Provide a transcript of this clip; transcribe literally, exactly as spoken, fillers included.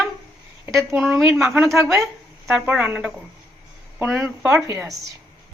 এটা পনেরো মিনিট মাখানো থাকবে, তারপর রান্নাটা করব। পনেরো মিনিট পর ফিরে আসছি।